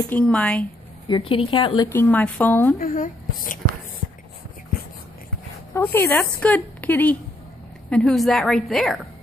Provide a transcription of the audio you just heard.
Your kitty cat licking my phone? Uh-huh. Okay, that's good, kitty. And who's that right there?